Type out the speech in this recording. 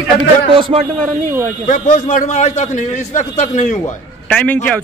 अभी तक पोस्टमार्टम वगैरह नहीं हुआ है क्या? पोस्टमार्टम आज तक नहीं हुआ, इस वक्त तक नहीं हुआ है। टाइमिंग क्या?